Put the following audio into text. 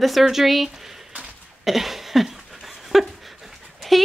The surgery. He